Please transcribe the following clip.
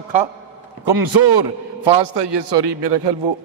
रखा, कमजोर फास्ट था ये, सॉरी मेरा ख्याल वो।